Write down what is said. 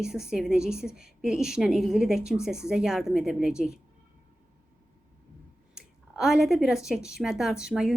Sevinəcəksiniz. Bir işlə ilgili də kimsə sizə yardım edə biləcək. Ailədə biraz çəkişmə, dartışma,